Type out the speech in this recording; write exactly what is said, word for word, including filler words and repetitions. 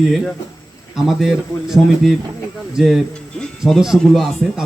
আমাদের সমিতির যে সদস্যগুলো আছে।